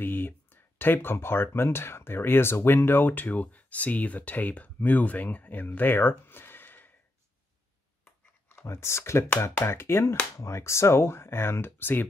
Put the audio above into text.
The tape compartment, there is a window to see the tape moving in there. Let's clip that back in like so, and see,